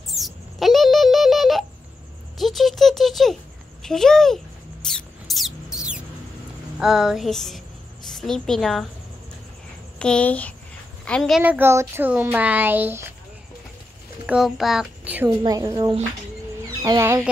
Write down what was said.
Oh, he's sleeping now. Okay, I'm gonna go back to my room. And I'm